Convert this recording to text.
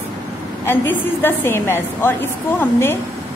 And this is the same as, और इसको हमने।